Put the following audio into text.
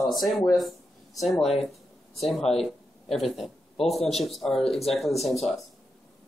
Same width, same length, same height, everything. Both gunships are exactly the same size.